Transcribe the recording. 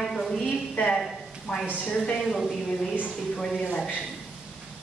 I believe that my survey will be released before the election.